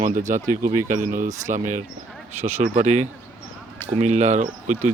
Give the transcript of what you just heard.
আমাদের জাতীয় কবি কাজী নজরুল ইসলামের শ্বশুরবাড়ি, কুমিল্লার।